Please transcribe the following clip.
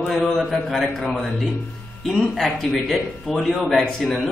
ನಿರೋಧಕ ಕಾರ್ಯಕ್ರಮದಲ್ಲಿ inactivated polio vaccine ಅನ್ನು.